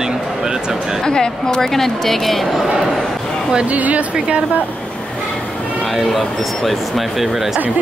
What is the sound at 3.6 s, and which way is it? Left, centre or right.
Speech, right.